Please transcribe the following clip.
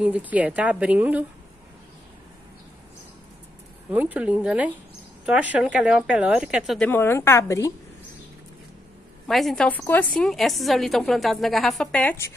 Linda que é, tá abrindo. Muito linda, né? Tô achando que ela é uma pelórica, tá demorando pra abrir. Mas então ficou assim, essas ali estão plantadas na garrafa PET.